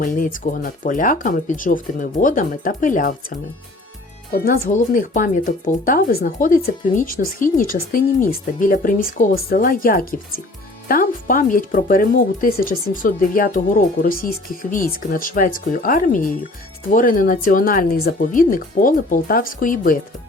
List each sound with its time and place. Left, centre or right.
0.0 s speech: left